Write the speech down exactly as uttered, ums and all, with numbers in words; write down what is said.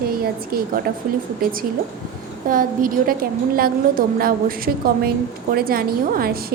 এই আজকে এই কটা ফুলই ফুটেছিল। তা ভিডিওটা কেমন লাগলো তোমরা অবশ্যই কমেন্ট করে জানিও। আর।